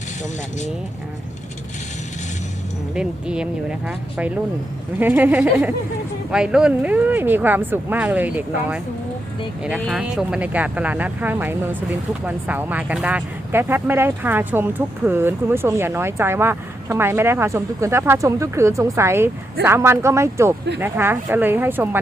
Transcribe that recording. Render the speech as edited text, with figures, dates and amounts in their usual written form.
ชมแบบนี้ เล่นเกมอยู่นะคะวัยรุ่น วัยรุ่นเอ้ยมีความสุขมากเลยเด็กน้อย นี่นะคะ ชมบรรยากาศตลาดนัดผ้าไหมเมืองสุรินทร์ทุกวันเสาร์มากันได้ แกแพทไม่ได้พาชมทุกผืน คุณผู้ชมอย่าน้อยใจว่าทำไมไม่ได้พาชมทุกผืน ถ้าพาชมทุกผืนสงสัย 3 วันก็ไม่จบนะคะ ก็เลยให้ชมบรร